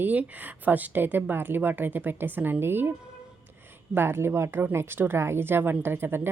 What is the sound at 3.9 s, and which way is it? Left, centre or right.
A woman's voice, right.